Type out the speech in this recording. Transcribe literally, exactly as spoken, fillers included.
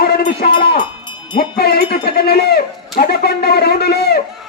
ఆరు నిమిషాల ముప్పై ఐదు సెకండ్లు పదకొండవ రౌండ్లో.